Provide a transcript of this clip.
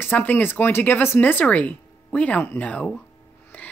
Something is going to give us misery. We don't know.